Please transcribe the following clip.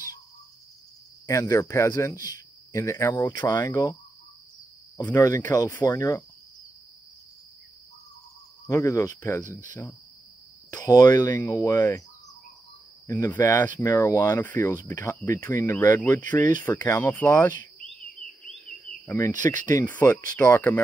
And their peasants in the Emerald Triangle of Northern California. Look at those peasants, huh? Toiling away in the vast marijuana fields between the redwood trees for camouflage. I mean, 16-foot stalk of